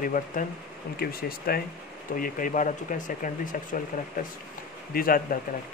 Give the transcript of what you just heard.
परिवर्तन, उनकी विशेषताएं, तो ये कई बार आ चुका है। Secondary sexual characters, these are the characters.